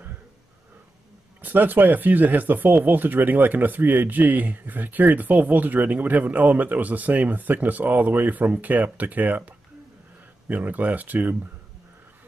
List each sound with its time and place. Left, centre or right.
1.4 s speech: right
10.5 s speech: right